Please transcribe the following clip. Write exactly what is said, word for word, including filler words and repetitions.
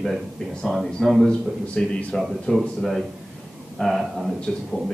They've been assigned these numbers, but you'll see these throughout the talks today, uh, and it's just important.